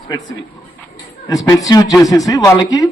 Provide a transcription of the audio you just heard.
స్పెట్స్ ఇవి. స్పెట్స్ యూజ్ చేసేసి వాళ్ళకి.